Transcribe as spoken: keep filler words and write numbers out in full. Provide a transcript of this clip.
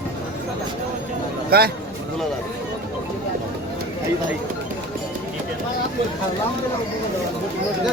काय?